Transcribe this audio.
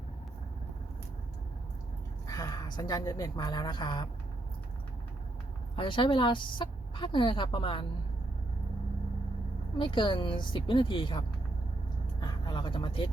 สัญญาณอินเทอร์เน็ตมาแล้วนะครับ อาจจะใช้เวลาสักพักนึงนะครับ ประมาณ ไม่เกิน 10 วินาทีครับ แล้วเราก็จะมา test.